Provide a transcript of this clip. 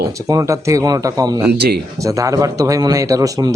আচ্ছা, কোনোটার থেকে কোনোটা কম না। জি। আচ্ছা, ধারবার তো ভাই মনে হয় এটারও সুন্দর।